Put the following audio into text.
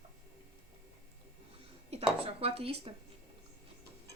І так, все, хватить їсти.